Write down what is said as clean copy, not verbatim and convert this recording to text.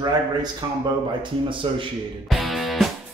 Drag Race Combo by Team Associated.